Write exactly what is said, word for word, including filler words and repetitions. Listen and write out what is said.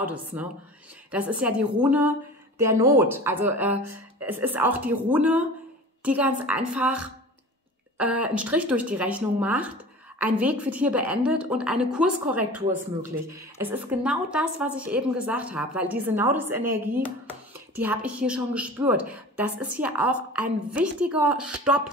Naudes, ne? Das ist ja die Rune der Not. Also äh, es ist auch die Rune, die ganz einfach äh, einen Strich durch die Rechnung macht. Ein Weg wird hier beendet und eine Kurskorrektur ist möglich. Es ist genau das, was ich eben gesagt habe, weil diese Naudes-Energie, die habe ich hier schon gespürt. Das ist hier auch ein wichtiger Stopp.